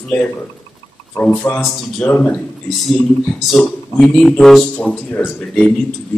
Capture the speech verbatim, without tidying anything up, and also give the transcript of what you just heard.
Flavor. From France to Germany, they see a new. So we need those frontiers, but they need to be.